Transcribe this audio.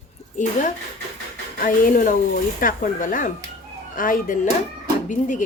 ಈಗ ಏನು ನಾವು ಹಿಟ್ಟು ಹಾಕ್ಕೊಂಡ್ವಲ್ಲ, ಇದನ್ನು ಆ ಬಿಂದಿಗೆ.